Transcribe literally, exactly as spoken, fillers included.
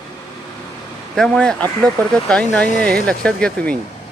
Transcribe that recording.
त्यामुळे आपलं परकं काही नाही आहे हे लक्षात घ्या तुम्ही.